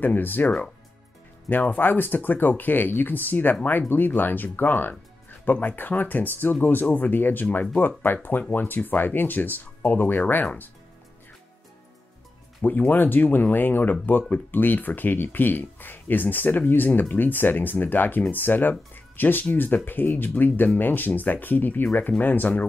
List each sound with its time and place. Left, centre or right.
0.0 s speech: left
1.5 s speech: left
10.2 s speech: left
12.6 s speech: left